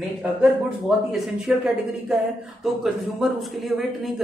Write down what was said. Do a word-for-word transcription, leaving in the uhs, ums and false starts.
अगर गुड्स बहुत ही essential category का है तो कंज्यूमर उसके लिए वेट नहीं।